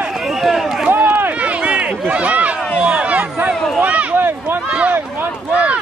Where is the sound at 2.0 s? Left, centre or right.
Right.